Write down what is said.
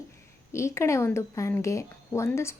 ಈ ಕಡೆ ಒಂದು ಪ್ಯಾನ್ಗೆ 1 ಸ್ಪೂನ್.